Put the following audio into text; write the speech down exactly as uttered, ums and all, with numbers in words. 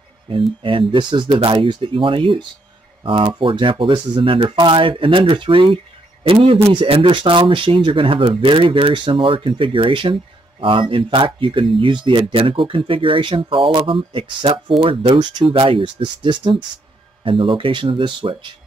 And, and this is the values that you want to use. Uh, for example, this is an Ender five, an Ender three. Any of these Ender style machines are gonna have a very, very similar configuration. Um, in fact, you can use the identical configuration for all of them except for those two values, this distance and the location of this switch.